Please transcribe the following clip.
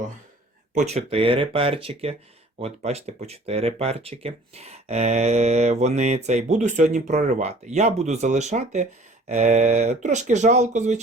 По 4 перчики. От, бачите, по 4 перчики. Вони цей буду сьогодні проривати. Я буду залишати. Трошки жалко, звичайно.